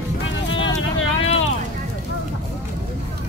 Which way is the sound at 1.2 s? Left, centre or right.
Left.